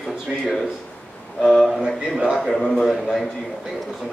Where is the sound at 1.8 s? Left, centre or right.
Centre.